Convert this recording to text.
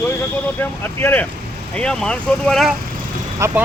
જોઈ શકો છો તેમ અત્યારે અહીંયા માણસો દ્વારા આ.